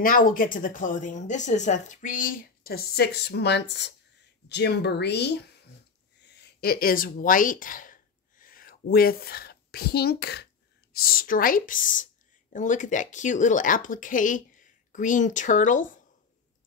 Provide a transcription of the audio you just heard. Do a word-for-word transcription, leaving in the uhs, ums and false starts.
Now we'll get to the clothing. This is a three to six months Gymboree. It is white with pink stripes. And look at that cute little applique green turtle.